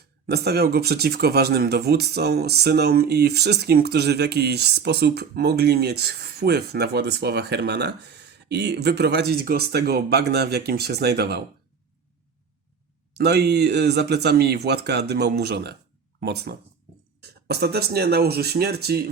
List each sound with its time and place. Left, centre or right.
0.3 s speech: right
13.1 s speech: right